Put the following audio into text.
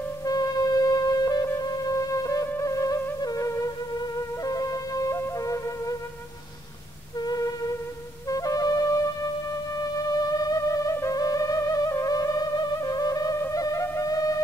(no speech)